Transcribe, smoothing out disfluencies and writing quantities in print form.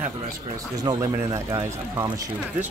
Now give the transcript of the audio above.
Have the rest, Chris. There's no limit in that, guys. I promise you. This